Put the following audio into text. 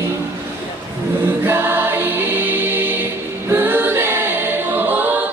深い胸の。